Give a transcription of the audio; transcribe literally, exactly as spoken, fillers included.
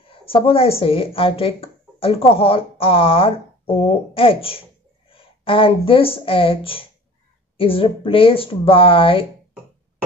Suppose I say I take alcohol R O H and this H is replaced by